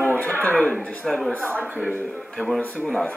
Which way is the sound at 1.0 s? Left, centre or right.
Centre.